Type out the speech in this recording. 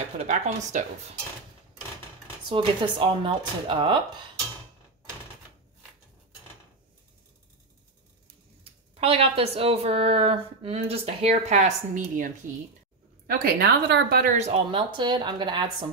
I put it back on the stove. So we'll get this all melted up. Probably got this over just a hair past medium heat. Okay, now that our butter is all melted, I'm gonna add some